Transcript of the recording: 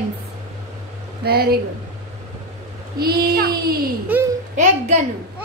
Very good. ఈ egg అను.